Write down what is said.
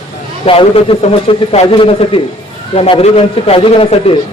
त्या आरोग्याची समस्येची काळजी घेण्यासाठी, या नागरिकांची काळजी घेण्यासाठी.